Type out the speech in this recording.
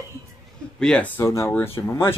But yes, so now we're gonna stream my.